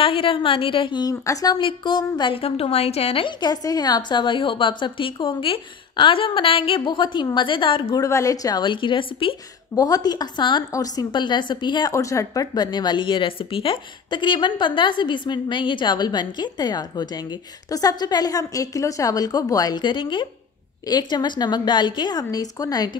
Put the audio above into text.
बिस्मिल्लाहिर्रहमानिर्रहीम। अस्सलाम वालेकुम, welcome to my channel. कैसे हैं आप सब? I hope आप सब ठीक होंगे। आज हम बनाएंगे बहुत ही मज़ेदार गुड़ वाले चावल की रेसिपी। बहुत ही आसान और सिंपल रेसिपी है और झटपट बनने वाली ये रेसिपी है। तकरीबन 15 से 20 मिनट में ये चावल बन के तैयार हो जाएंगे। तो सबसे पहले हम 1 किलो चावल को बॉयल करेंगे। 1 चम्मच नमक डाल के हमने इसको 90